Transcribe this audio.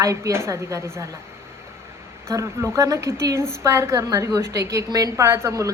IPS अधिकारी झाला. तर लोकांना किती इन्स्पायर करणारी गोष्ट आहे की एक मेंढपाळाचा मुलगा.